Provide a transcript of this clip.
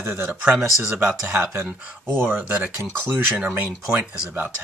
Either that a premise is about to happen or that a conclusion or main point is about to